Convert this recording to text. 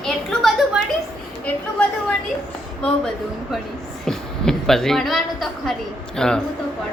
એટલું બધું ભણીશ, એટલું બધું ભણીશ, બહુ બધું હું ભણીશ. પછી? ભણવાનું તો ખરી, ભણવું તો પડે.